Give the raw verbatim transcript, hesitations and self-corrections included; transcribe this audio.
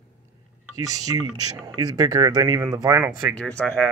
He's huge. He's bigger than even the vinyl figures I have.